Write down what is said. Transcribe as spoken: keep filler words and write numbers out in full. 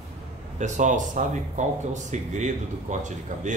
Pessoal, sabe qual que é o segredo do corte de cabelo?